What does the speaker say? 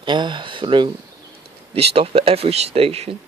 Through. They stop at every station.